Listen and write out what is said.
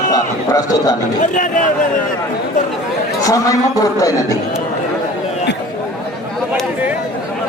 ప్రస్తుతానికి సమయము పూర్తయినది.